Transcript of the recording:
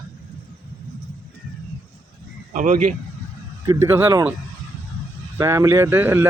അപ്പോൾ നോക്കി, കിട്ടുന്ന സ്ഥലമാണ്. ഫാമിലിയായിട്ട് എല്ലാ.